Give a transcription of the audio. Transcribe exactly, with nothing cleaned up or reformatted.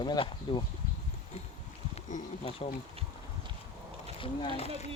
ไหมล่ะ ดู มาชม ผลงาน